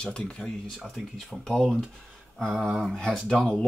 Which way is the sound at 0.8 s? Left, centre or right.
Centre.